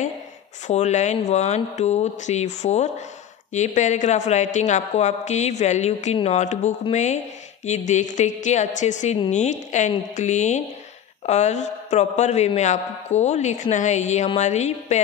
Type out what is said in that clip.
4 line 1 2 3 4। ये paragraph writing आपको आपकी वैल्यू की नोटबुक में ये देख देख के अच्छे से neat and clean और प्रॉपर वे में आपको लिखना है। ये हमारी।